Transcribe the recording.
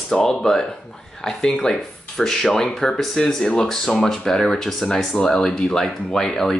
Installed, but I think like for showing purposes, it looks so much better with just a nice little LED light, white LED.